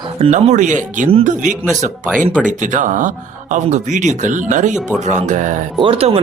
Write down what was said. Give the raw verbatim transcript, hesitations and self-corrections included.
நம்முடைய எந்த வீக்னஸை பயன்படுத்தி தான் அவங்க வீடியோக்கள் நிறைய போடுறாங்க. ஒருத்தவங்க.